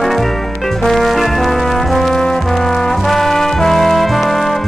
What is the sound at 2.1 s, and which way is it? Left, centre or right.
Brass instrument, centre.